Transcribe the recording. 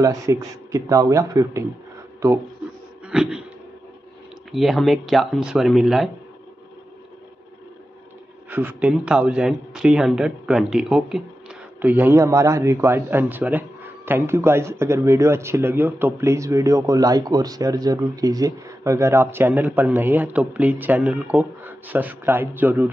+ 6 कितना हो गया 15। तो ये हमें क्या आंसर मिल रहा है 15,320। ओके, तो यही हमारा रिक्वायर्ड आंसर है। Thank you guys. अगर वीडियो अच्छी लगी हो तो प्लीज़ वीडियो को लाइक और शेयर ज़रूर कीजिए। अगर आप चैनल पर नहीं हैं तो प्लीज़ चैनल को सब्सक्राइब ज़रूर।